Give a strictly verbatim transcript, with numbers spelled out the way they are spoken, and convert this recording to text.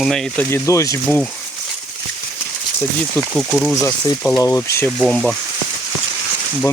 У неї тоді дощ був. Тоді тут кукуруза сипала, вообще бомба. Бо